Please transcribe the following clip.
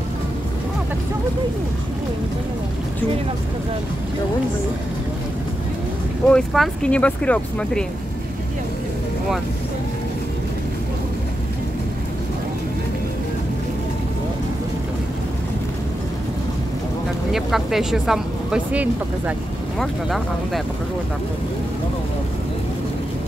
А, так все выдают. Чего я не поняла? Что они нам сказали? Да вон выдают. О, испанский небоскреб, смотри. Вон. Так, мне как-то еще сам бассейн показать. Можно, да? А, ну да, я покажу вот так вот.